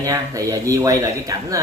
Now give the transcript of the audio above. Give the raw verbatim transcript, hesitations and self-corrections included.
Nha. Thì Di quay lại cái cảnh.